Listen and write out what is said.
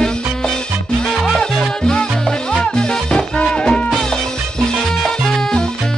(no speech)